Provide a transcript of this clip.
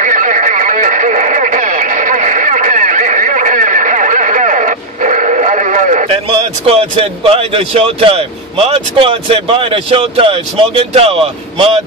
And Mod Squad said bye to Showtime. Mod Squad said bye to Showtime. Smoking Tower. Mod.